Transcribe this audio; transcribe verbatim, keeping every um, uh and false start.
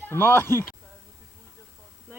No i